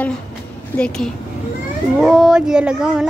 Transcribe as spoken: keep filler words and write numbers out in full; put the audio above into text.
देखें वो ये लगा हुआ ना।